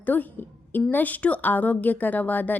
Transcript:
ಇನ್ನಷ್ಟು ಆರೋಗ್ಯಕರವಾದ.